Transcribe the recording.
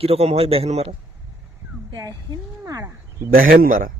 কিরকম হয় বেহেন মারা? বেহেন মারা। বেহেন মারা।